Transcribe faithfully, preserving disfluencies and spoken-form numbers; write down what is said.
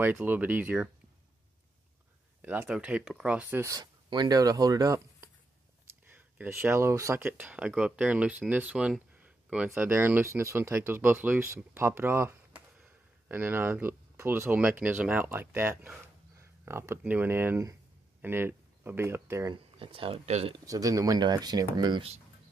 Way it's a little bit easier is I throw tape across this window to hold it up. Get a shallow socket. I go up there and loosen this one. Go inside there and loosen this one. Take those both loose and pop it off. And then I pull this whole mechanism out like that. I'll put the new one in, and it will be up there, and that's how it does it. So then the window actually never moves.